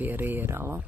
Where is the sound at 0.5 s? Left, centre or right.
Right.